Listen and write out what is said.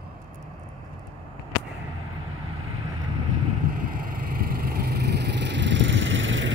(no speech)